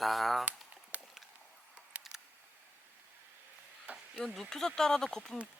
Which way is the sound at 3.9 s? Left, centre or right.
Right.